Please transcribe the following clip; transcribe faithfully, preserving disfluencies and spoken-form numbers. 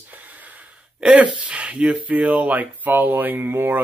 If you feel like following more